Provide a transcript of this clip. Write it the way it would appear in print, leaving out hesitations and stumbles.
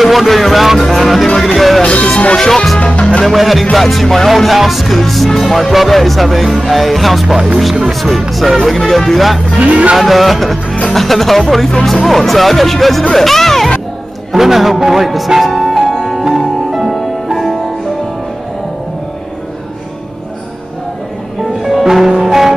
Wandering around, and I think we're going to go and look at some more shops, and then we're heading back to my old house because my brother is having a house party, which is going to be sweet. So we're going to go and do that, and I'll probably film some more. So I'll catch you guys in a bit. I don't know how bright this is.